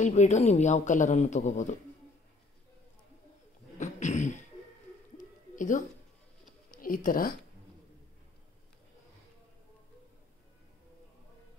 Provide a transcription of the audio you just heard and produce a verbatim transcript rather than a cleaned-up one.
ಬೀಡು ನೀವು ಯಾವ ಕಲರನ್ನು ತೊಗೋಬೋದು. ಇದು ಈ ಥರ.